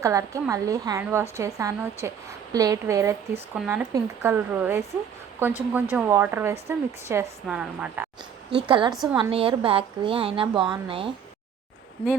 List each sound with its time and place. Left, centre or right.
0.0 s a woman's voice: centre
8.4 s a woman's voice: centre